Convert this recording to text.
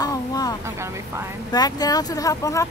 Oh, wow. I'm gonna be fine. Back down to the hop on hop.